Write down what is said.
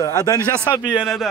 A Dani já sabia, né, Dani?